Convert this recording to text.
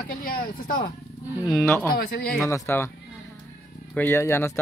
¿Aquel día usted estaba? No estaba ese día. No estaba. Pues ya no estaba.